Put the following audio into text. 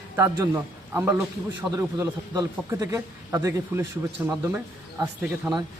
তার জন্য আমরা লক্ষ্মীপুর সদর উপজেলা ছাত্রদলের পক্ষ থেকে তাদেরকে ফুলের শুভেচ্ছার মাধ্যমে আজ থেকে থানায়।